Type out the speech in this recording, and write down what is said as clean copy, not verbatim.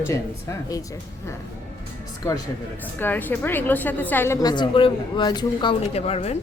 Change, হ্যাঁ। এই যে, হ্যাঁ। স্কয়ার শেপের এটা। স্কয়ার শেপের, এগুলোর সাথে চাইলে ম্যাচিং করে ঝুমকাও নিতে পারবেন।